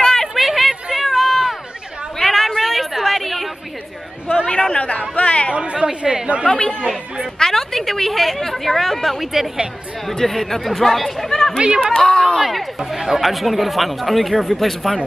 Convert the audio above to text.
Guys, we hit 0! And I'm really sweaty. We don't know if we hit 0. Well, we don't know that, but we hit. But we hit. I don't think that we hit 0, but we did hit. We did hit. Nothing dropped. Wait, you have to I just want to go to finals. I don't even care if we play some finals.